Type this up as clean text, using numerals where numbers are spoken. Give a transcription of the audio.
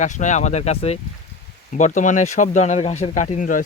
ঘাস নয়, আমাদের কাছে বর্তমানে সব ধরনের ঘাসের কাটিং রয়েছে।